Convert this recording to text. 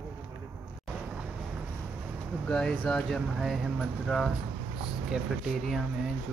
Guys आज हम आए हैं मद्रास कैफेटेरिया में, जो।